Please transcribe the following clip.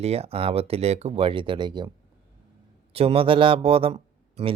ആപത്തിലേക്ക് വഴിതെളിക്കും. ചുമതലാബോധം.